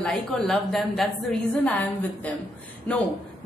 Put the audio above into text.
Like or love them, that's the reason I am with them. No.